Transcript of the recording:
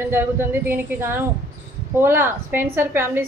జరుగుతుంది. దీనికి గాను పూల స్పెన్సర్ ఫ్యామిలీ.